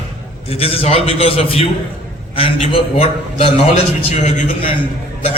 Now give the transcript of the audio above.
This is all because of you and what the knowledge which you have given and the